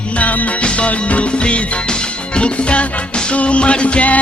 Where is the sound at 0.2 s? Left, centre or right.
Left.